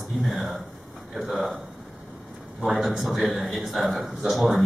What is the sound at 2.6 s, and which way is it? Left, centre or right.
Speech, centre.